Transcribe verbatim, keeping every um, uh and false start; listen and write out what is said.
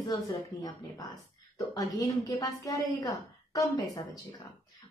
Reserves रखनी है अपने पास, तो अगेन उनके पास क्या रहेगा, कम पैसा बचेगा।